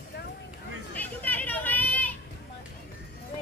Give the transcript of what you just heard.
Hey, you got it, Owen.